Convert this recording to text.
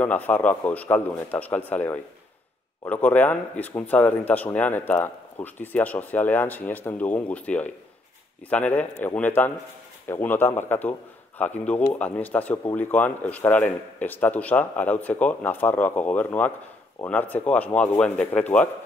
Nafarroako euskaldun eta euskaltzaleoi. Orokorrean, hizkuntza berdintasunean eta justizia sozialean sinesten dugun guztioi. Izan ere, egunotan, jakin dugu administrazio publikoan euskararen estatusa arautzeko Nafarroako gobernuak onartzeko asmoa duen dekretuak.